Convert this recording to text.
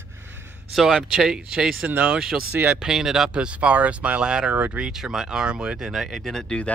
So I'm chasing those. You'll see I painted up as far as my ladder would reach or my arm would, and I didn't do that.